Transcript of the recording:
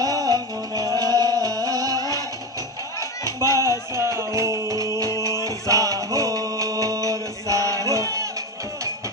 Bangunan. Basahur, sahur, sahur.